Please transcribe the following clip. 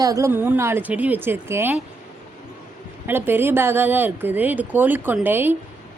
பேக்கில் 3-4 செடி வச்சுருக்கேன். நல்லா பெரிய பேக்காக தான் இருக்குது. இது கோழிக்கொண்டை.